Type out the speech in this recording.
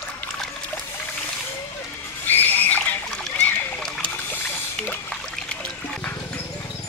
(no speech)